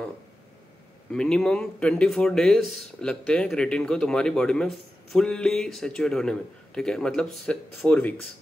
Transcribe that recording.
Minimum 24 days लगते हैं creatine को तुम्हारी बॉडी में फुल्ली सेचुरेट होने में, ठीक है, मतलब 4 वीक्स।